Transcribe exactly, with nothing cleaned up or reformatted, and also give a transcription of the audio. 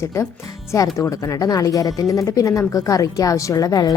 ചേർത്ത് കൊടുക്കണം കേട്ടോ നാളികേരത്തിന്റെ. എന്നിട്ട് പിന്നെ നമുക്ക് കറിക്ക് ആവശ്യമുള്ള വെള്ളം.